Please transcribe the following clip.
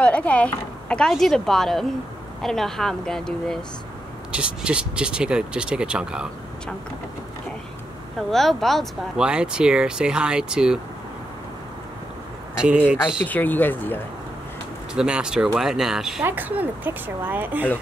Okay, I got to do the bottom. I don't know how I'm going to do this. Just take a chunk out. Chunk. Okay. Hello, bald spot. Wyatt's here. Say hi to teenage. I could share you guys the To the master, Wyatt Nash. That come in the picture, Wyatt. Hello.